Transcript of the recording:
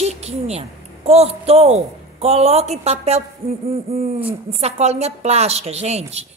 Chiquinha. Cortou, coloca em papel, em sacolinha plástica, gente.